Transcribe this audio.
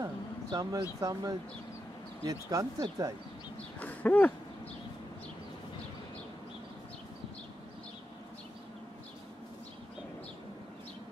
Sammelt, sammelt. Jetzt ganze Zeit.